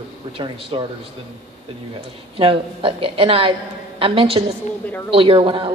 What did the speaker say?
Returning starters than you have. You know, and I mentioned this a little bit earlier when I